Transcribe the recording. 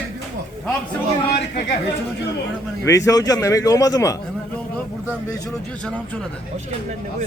Hamsi bugün harika gel. Veysel Hocam emekli olmadı mı? Emekli oldu. Buradan Veysel Hoca'ya selam söyledi. Hoş geldin.